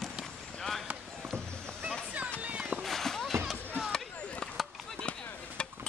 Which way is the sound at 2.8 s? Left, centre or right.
Centre.